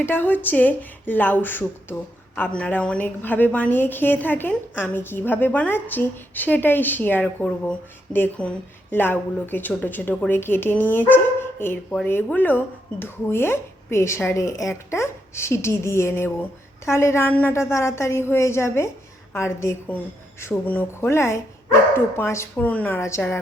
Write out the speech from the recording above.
এটা হচ্ছে লাউ শুক্তো। আপনারা অনেকভাবে বানিয়ে খেয়ে থাকেন, আমি কিভাবে বানাচ্ছি সেটাই শেয়ার করব। দেখুন, লাউগুলোকে ছোট ছোট করে কেটে নিয়েছি। এরপরে এগুলো ধুয়ে প্রেশারে একটা সিটি দিয়ে নেব, তাহলে রান্নাটা তাড়াতাড়ি হয়ে যাবে। আর দেখুন, শুকনো খোলায় একটু পাঁচ ফোড়ন নাড়াচাড়া।